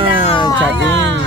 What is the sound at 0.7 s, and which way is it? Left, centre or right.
Speech, right.